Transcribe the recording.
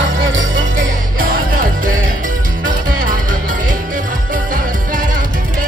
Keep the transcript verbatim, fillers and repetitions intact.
Porque ya yo no sé, no te hagas la víctima, tú sabes claramente.